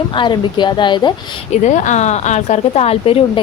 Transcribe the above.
ആരംഭിക്കുക. അതായത് ഇത് ആൾക്കാർക്ക് താല്പര്യം.